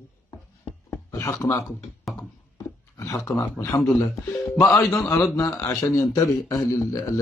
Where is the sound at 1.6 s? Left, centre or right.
Centre.